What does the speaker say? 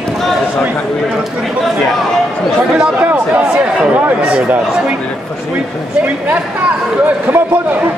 Yeah. Try to get that belt. That's it. Right. Hear that. Sweep, sweep, sweep. Come on, punch.